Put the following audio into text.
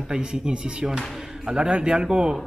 Incisión. Hablar de algo.